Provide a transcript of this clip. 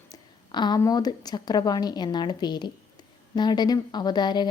ആമോദ് ചക്രപാണി എന്നാണ് പേര്. നടനും അവതാരകനുമാണ്.